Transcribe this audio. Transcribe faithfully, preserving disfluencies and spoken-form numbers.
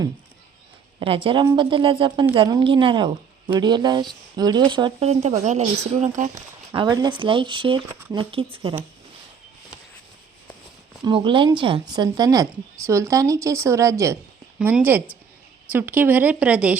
राजारामबद्दल आज आपण जाणून घेणार आहोत. व्हिडिओला व्हिडिओ शेवटपर्यंत बघायला विसरू नका. आवडल्यास लाईक, शेअर नक्कीच करा. मोगलांच्या सल्तनत, सुलतानीचे स्वराज्य म्हणजेच चुटकीभरे प्रदेश.